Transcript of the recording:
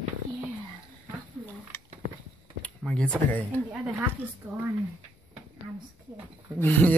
Yeah, half more. Magetsi akaenda. And the other half is gone. I'm scared.